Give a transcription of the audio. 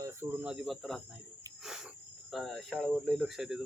सोडून अजिबात राहत नाही तो. आता शाळेवर लय लक्ष आहे त्याचं.